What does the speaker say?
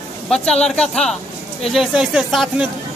बच्चा लड़का था, ये जैसे ऐसे साथ में।